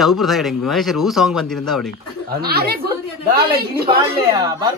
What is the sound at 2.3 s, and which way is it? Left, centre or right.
Speech, right.